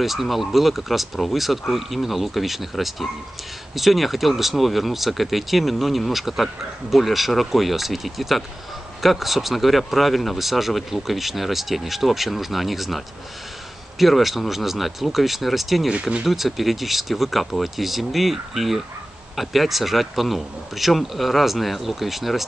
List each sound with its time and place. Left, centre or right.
0.0 s speech: centre
15.9 s speech: right
16.3 s speech: centre